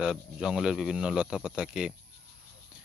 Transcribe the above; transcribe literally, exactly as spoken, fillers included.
জঙ্গলের বিভিন্ন লতাপাতাকে।